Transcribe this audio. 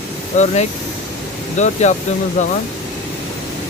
Örnek 4 yaptığımız zaman.